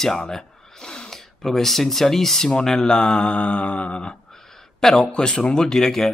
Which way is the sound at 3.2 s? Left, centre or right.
Left.